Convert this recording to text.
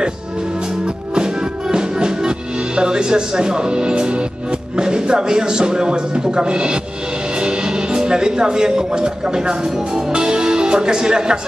Pero dice el Señor, medita bien sobre tu camino. Medita bien cómo estás caminando. Porque si la escasez